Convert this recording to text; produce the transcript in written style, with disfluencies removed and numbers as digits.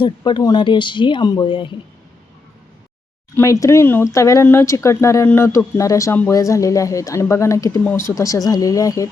झटपट होणारी अशी ही आंबोळी आहे. मैत्रिणींनो, तव्याला न चिकटणाऱ्या न तुटणाऱ्या अशा आंबोळ्या झालेल्या आहेत आणि बघा ना किती मऊसूत अशा झालेल्या आहेत.